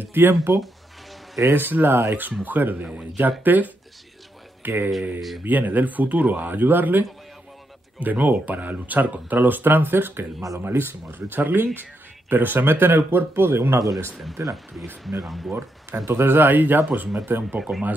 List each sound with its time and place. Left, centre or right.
0.1 s speech: right
1.5 s speech: right
13.7 s speech: right
14.4 s speech: right
15.2 s speech: centre
16.1 s speech: right
17.6 s speech: centre